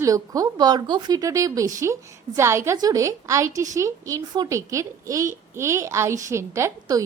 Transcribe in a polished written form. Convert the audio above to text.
লক্ষ বর্গফিটের বেশি জায়গা জুড়ে আইটিসি ইনফোটেকের এই এআই সেন্টার তৈরি।